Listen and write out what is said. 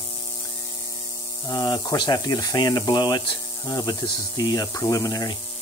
Of course, I have to get a fan to blow it, but this is the preliminary.